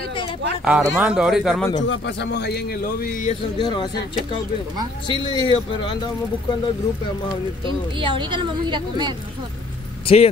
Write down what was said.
Armando, ahorita Armando. Pasamos ahí en el lobby y eso nos dijeron, hacer check out. Sí, le dije yo, pero andábamos buscando el grupo y vamos a venir todos. Y ahorita nos vamos a ir a comer nosotros. Sí.